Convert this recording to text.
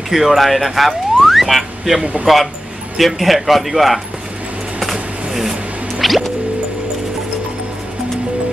คืออะไรนะครับ มาเตรียมอุปกรณ์เตรียมแกะก่อนดีกว่า